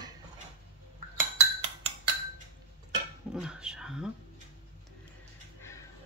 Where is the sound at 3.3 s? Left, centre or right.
Centre.